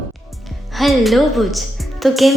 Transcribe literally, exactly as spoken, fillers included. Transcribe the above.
Hello Bhuj, તો કેમ?